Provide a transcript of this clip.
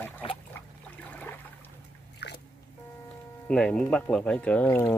Này muốn bắt là phải cỡ.